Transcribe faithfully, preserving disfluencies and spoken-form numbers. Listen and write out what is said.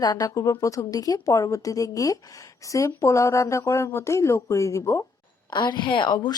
রান্না করবো প্রথম দিকে, পরবর্তীতে গিয়ে সেম পোলাও রান্না করার মতোই লো করে দিব। আর হ্যাঁ, অবশ্যই।